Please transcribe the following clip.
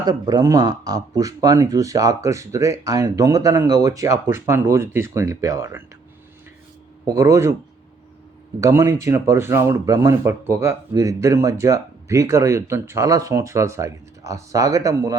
బ్రహ్మ ఆ పుష్పాన్ని చూసి ఆకర్షితుడే ఆయన దొంగతనంగా వచ్చి ఆ పుష్పాన్ని రోజు తీసుకుని వెళ్ళిపోయేవాడంట. ఒకరోజు గమనించిన పరశురాముడు బ్రహ్మని పట్టుకోగా వీరిద్దరి మధ్య భీకర యుద్ధం చాలా సంవత్సరాలు సాగింది. ఆ సాగటం మూల.